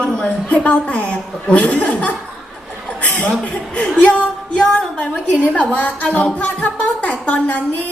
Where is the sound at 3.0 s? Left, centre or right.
Left.